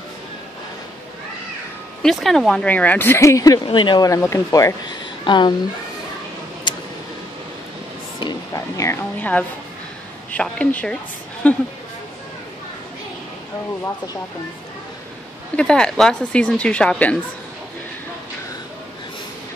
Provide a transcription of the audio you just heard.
I'm just kind of wandering around today. I don't really know what I'm looking for. Let's see what we've got in here. Oh, we have Shopkins shirts. Oh, lots of Shopkins. Look at that. Lots of season 2 Shopkins.